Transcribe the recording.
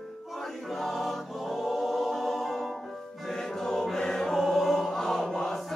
ありがとう。目と目を合わせ。